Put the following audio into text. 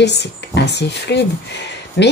C'est assez fluide. Mais